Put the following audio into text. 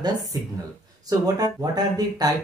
The signal. So what are the types?